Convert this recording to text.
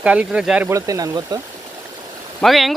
ಕಾಲಿಟ್ರೆ ಜಾರಿ ಬೀಳುತ್ತೆ ನನ್ಗೆ ಗೊತ್ತು ಮಗ. ಹೆಂಗ?